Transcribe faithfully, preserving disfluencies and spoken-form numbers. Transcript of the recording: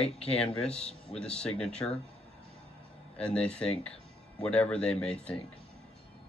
White canvas with a signature, and they think whatever they may think.